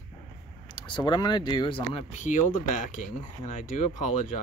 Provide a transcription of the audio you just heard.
So what I'm going to do is I'm going to peel the backing, and I do apologize.